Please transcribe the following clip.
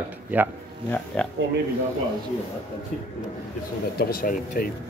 Yeah. Well, maybe not. Well, you know, I keep, you know, get some of that double-sided tape.